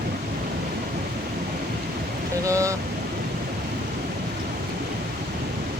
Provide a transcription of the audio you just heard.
잘 가.